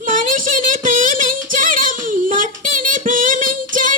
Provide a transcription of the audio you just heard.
మనిషిని ప్రేమించడం, మట్టిని ప్రేమించడం.